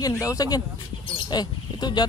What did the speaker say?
Gin, nggak usah Gin. Itu jatuh.